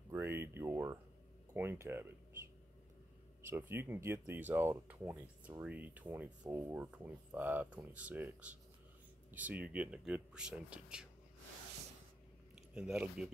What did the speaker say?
Upgrade your coin cabbage. So if you can get these all to 23, 24, 25, 26, you see you're getting a good percentage. And that'll give